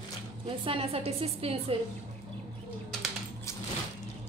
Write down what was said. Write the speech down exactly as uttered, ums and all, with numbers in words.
हे सण्यासाठी सिस pencil.